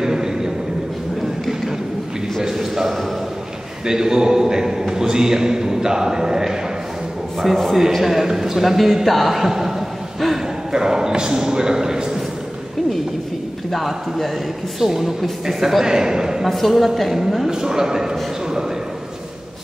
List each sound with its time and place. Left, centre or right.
0.0 s a sound: centre
2.4 s a sound: centre
3.8 s a man's voice: centre
7.3 s a man's voice: centre
10.7 s a man's voice: centre
13.7 s a man's voice: centre
16.4 s speech: centre
17.5 s a man's voice: centre